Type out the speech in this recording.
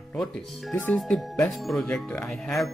Roetest. This is the best projector I have